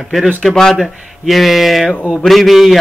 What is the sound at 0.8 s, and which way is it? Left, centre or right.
Speech, centre.